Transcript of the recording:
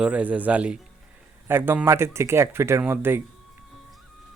এই যে জালি একদম মাটির থেকে 1 ফিটের মধ্যেই।